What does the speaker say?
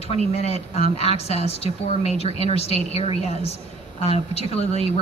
20-minute access to four major interstate areas, particularly.